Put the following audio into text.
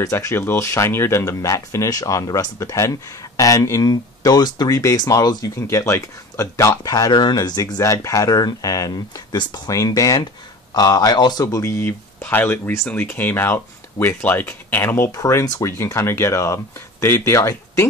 It's actually a little shinier than the matte finish on the rest of the pen. And in those three base models, you can get like a dot pattern, a zigzag pattern, and this plain band. I also believe Pilot recently came out with like animal prints where you can kind of get a, they are, I think